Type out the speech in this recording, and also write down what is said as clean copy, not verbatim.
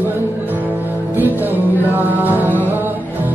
बिताउँदा।